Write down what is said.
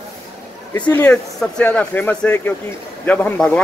इसीलिए सबसे ज़्यादा फेमस है क्योंकि जब हम भगवान।